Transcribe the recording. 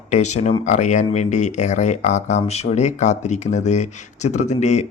അപ്ഡേഷനും അറിയാൻ വേണ്ടി ഏറെ ആകാംക്ഷയോടെ കാത്തിരിക്കുന്നത്. ചിത്രത്തിന്റെ.